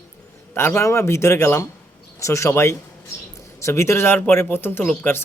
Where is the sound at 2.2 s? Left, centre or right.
Left.